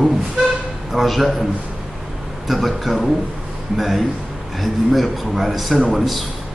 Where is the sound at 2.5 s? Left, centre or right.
Centre.